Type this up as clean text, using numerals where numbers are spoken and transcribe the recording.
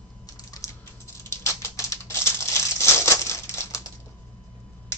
(no speech)